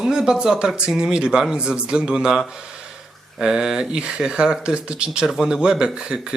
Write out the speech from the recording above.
One bardzo atrakcyjnymi rybami ze względu na ich charakterystyczny czerwony łebek,